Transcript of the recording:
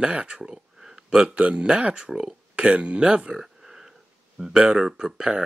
Natural, but the natural can never better prepare.